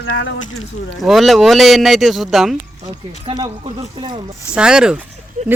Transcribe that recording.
ఓలే ఓలే ఎన్ని అయితే చూద్దాం. ఓకే, కానీ నాకు ఒక్కటి దొరుకుతలేమమ్మా. సాగరు. నీ.